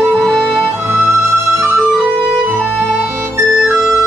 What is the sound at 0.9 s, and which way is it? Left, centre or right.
Music, right.